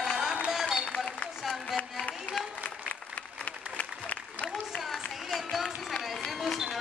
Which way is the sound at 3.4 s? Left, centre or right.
Left.